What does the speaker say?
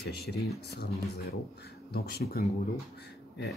20 صغر من zéro. Donc شنو كنقولوا؟